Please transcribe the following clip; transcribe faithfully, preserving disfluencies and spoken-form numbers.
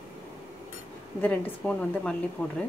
இது ரெண்டு ஸ்பூன் வந்து மல்லி பவுட்ரு.